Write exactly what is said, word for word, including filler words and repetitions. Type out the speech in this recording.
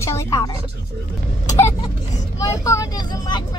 Chili powder. My mom doesn't like